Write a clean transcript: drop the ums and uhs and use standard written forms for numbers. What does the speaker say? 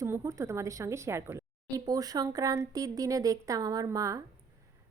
মুহূর্ত তোমাদের সঙ্গে শেয়ার করলাম। এই পৌষ সংক্রান্তির দিনে দেখতাম আমার মা।